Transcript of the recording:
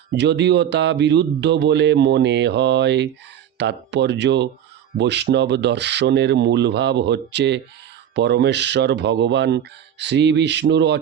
যদিও তা বিরুদ্ধ বলে মনে হয়। তাৎপর্য, বৈষ্ণব দর্শনের মূলভাব হচ্ছে পরমেশ্বর ভগবান শ্রীবিষ্ণুর।